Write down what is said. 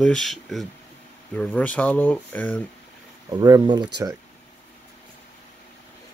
Is the reverse holo and a rare Militech.